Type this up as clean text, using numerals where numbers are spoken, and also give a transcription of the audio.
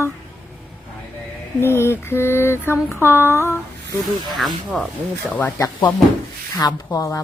นี่คือคำขอ ดูถามพ่อ มึงจะว่าจากความ ถามพ่อว่า